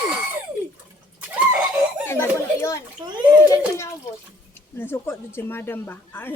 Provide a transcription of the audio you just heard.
Iba ko na yun. Nasuko jud si madam ba? Ay.